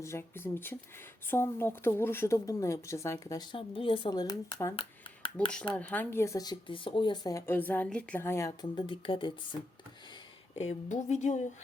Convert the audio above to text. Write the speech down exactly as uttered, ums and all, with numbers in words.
Olacak bizim için. Son nokta vuruşu da bununla yapacağız arkadaşlar. Bu yasaların lütfen burçlar hangi yasa çıktıysa o yasaya özellikle hayatında dikkat etsin. E, bu videoyu